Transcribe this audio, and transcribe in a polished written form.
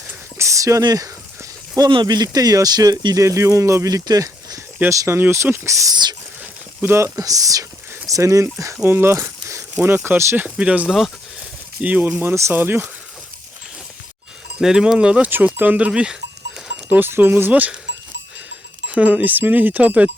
Yani onunla birlikte yaşı ilerliyor, onunla birlikte yaşlanıyorsun. Bu da senin ona karşı biraz daha iyi olmanı sağlıyor. Neriman'la da çoktandır bir dostluğumuz var. İsmini hitap.